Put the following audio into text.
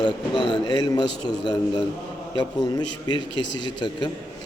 Kullanılan elmas tozlarından yapılmış bir kesici takım.